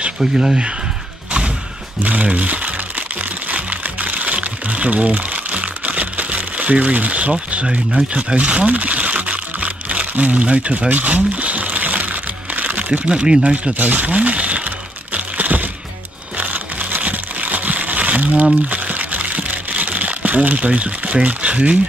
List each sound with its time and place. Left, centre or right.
0.2 s speech: centre
2.3 s speech: right
3.5 s music: right
7.6 s speech: right
8.4 s music: right
10.4 s speech: right
10.9 s music: right
13.1 s speech: right
13.7 s speech: right
15.1 s crack: right
16.3 s crumpling: right
17.0 s crumpling: right